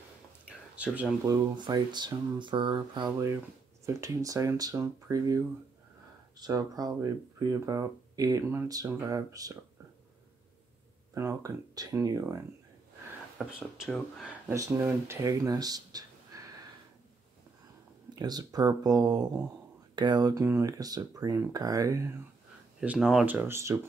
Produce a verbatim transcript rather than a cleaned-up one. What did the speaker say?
Super Saiyan Blue fights him for probably fifteen seconds of preview. So it'll probably be about eight minutes of episode. Then I'll continue in episode two. This new antagonist is a purple guy looking like a Supreme Kai. His knowledge of super.